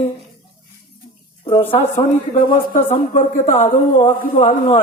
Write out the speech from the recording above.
প্রশাসনিক ব্যবস্থা সম্পর্কে তো আদৌ ওয়াকিবহাল নয়।